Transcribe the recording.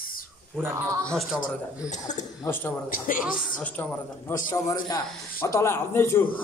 पुरा नष्ट भएर जा, नष्ट भएर जा, नष्ट भएर जा, नष्ट भएर जा। म तँलाई हाल्दैछु।